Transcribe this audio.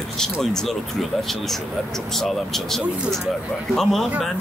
için oyuncular oturuyorlar, çalışıyorlar. Çok sağlam çalışan oyuncular var. Ama ben